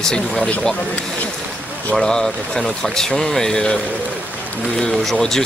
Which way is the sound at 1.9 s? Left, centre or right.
Centre.